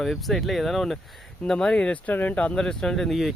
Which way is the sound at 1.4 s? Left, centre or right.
Centre.